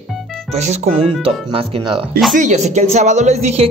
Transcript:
Pues es como un top más que nada. Y sí, yo sé que el sábado les dije